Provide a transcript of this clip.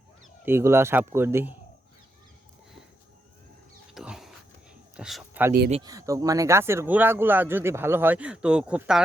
তো এইগুলা সাফ করে দিই, তো এটা সব ফালিয়ে দিই। তো মানে গাছের গোড়াগুলা যদি ভালো হয় তো খুব তাড়াতাড়ি।